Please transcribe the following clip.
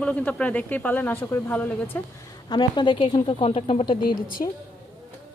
কিন্তু আপনারা দেখতেই পারলেন, আশা করি ভালো লেগেছে। আমি আপনাদেরকে এখানকার কন্ট্যাক্ট নাম্বারটা দিয়ে দিচ্ছি।